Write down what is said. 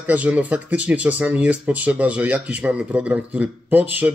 Że no faktycznie czasami jest potrzeba, że jakiś mamy program, który potrzebuje.